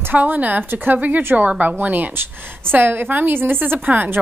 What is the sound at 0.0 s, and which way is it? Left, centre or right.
A woman's voice, right.